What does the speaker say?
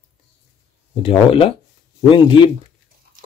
ودي عقلة، ونجيب.